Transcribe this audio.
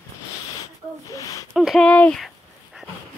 Okay.